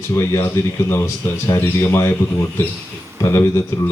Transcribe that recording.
വയ്യാതിരിക്കുന്ന അവസ്ഥ, ശാരീരികമായ ബുദ്ധിമുട്ട്, പല വിധത്തിലുള്ള.